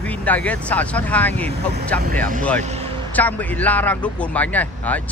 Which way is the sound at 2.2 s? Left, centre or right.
Right.